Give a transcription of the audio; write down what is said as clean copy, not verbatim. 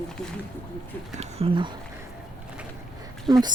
Ну.